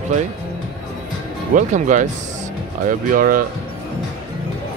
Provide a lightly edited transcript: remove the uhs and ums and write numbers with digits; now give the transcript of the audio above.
Play. Welcome guys. I hope you are.